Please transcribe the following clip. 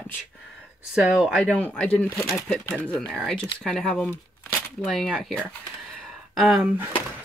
So I didn't put my Pitt pins in there. I just kind of have them laying out here.